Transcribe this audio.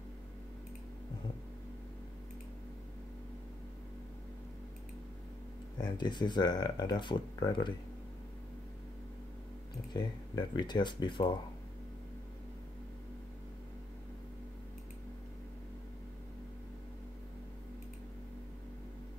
And this is a Adafruit library, okay, that we test before.